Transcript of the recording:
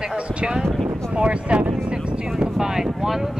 6 2, 4 7 6 2 combined 1.